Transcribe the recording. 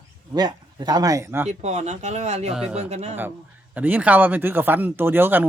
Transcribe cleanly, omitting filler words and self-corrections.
แวะไปถามให้เนาะ คิดพ้อนะ ก็เลยว่าเลี้ยวไปเบิ่งกันนะ ครับ ก็ได้ยินข่าวว่าแม่ตุ้ยกับฝันตัวเดียวกัน